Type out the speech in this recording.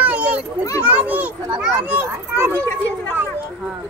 हाँ।